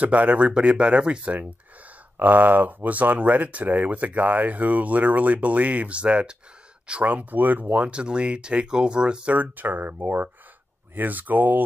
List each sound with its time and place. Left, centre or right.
0.0 s speech: right
2.1 s speech: right